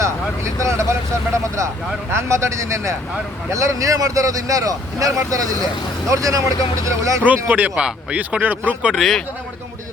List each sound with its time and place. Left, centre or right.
0.0 s speech: right
7.3 s speech: right
9.0 s a man's voice: centre